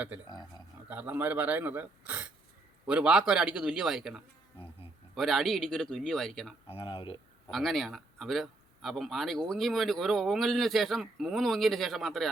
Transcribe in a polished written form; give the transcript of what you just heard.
കാരണന്മാർ പറയുന്നത് ഒരു വാക്കൊരടിക്ക് തുല്യമായിരിക്കണം, ഒരടി ഇടിക്കൊരു തുല്യമായിരിക്കണം. അങ്ങനെ അവർ അങ്ങനെയാണ് അവർ. അപ്പം ആന ഓങ്ങി വേണ്ടി ഒരു ഓങ്ങലിന് ശേഷം 3 ഓങ്ങിയതിന് ശേഷം മാത്രമേ.